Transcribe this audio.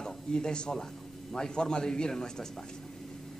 Y desolado. No hay forma de vivir en nuestro espacio.